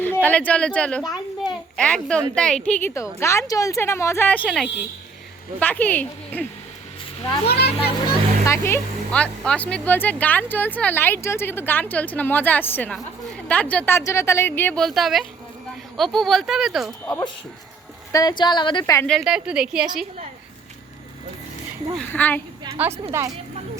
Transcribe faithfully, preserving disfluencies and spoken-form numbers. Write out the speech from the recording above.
তাহলে চলো চলো, একদম তাই, ঠিকই তো, গান চলছে না, মজা আসে নাকি? পাখি পাখি অ- অস্মিত বলছে গান চলছে না, লাইট জ্বলছে কিন্তু গান চলছে না, মজা আসছে না। তার জ- তার জন্য তাহলে গিয়ে বলতে হবে, অপু বলতে হবে তো। অবশ্যই। তাহলে চল আমাদের প্যান্ডেলটা একটু দেখিয়ে আসি। আয় অস্মিত আয়।